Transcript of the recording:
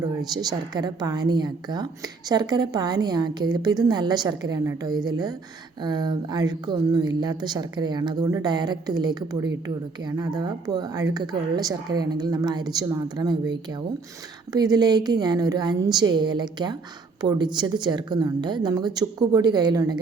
ഒഴിച്ച് ശർക്കര പാനിയാക്കുക. ശർക്കര പാനിയാക്കിയതിൽ ഇപ്പോൾ ഇത് നല്ല ശർക്കരയാണ് കേട്ടോ. ഇതിൽ അഴുക്കൊന്നും ഇല്ലാത്ത ശർക്കരയാണ്. അതുകൊണ്ട് ഡയറക്റ്റ് ഇതിലേക്ക് പൊടി ഇട്ട് കൊടുക്കുകയാണ്. അഥവാ അഴുക്കൊക്കെ ഉള്ള ശർക്കരയാണെങ്കിൽ നമ്മൾ അരിച്ച് മാത്രമേ ഉപയോഗിക്കാവൂ. അപ്പോൾ ഇതിലേക്ക് ഞാനൊരു 5 ഏലക്ക പൊടിച്ചത് ചേർക്കുന്നുണ്ട്. നമുക്ക് ചുക്കുപൊടി കയ്യിലുണ്ടെങ്കിൽ.